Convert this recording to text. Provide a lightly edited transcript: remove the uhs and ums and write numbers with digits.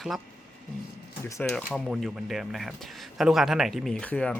ครับ User ข้อมูลอยู่เหมือนเดิมนะครับ ถ้าลูกค้าท่านไหนที่มีเครื่อง